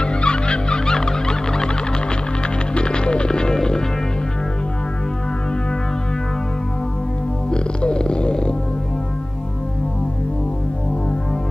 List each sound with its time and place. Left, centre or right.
0.0 s turkey: left
2.7 s music: left
7.5 s music: left